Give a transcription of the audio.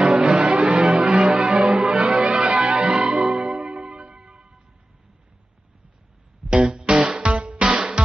(no speech)